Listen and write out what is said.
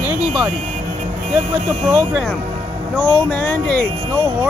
Anybody. Get with the program. No mandates, no horse.